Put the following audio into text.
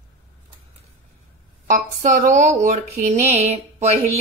અક્ષરો ઓળખીને પહેલી.